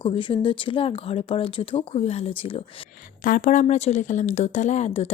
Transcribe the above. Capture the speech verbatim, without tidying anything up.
খুবই সুন্দর ছিল, আর ঘরে পরার জুতোও খুবই ভালো ছিল। তারপর আমরা চলে গেলাম দোতলায়, আর দোতলা।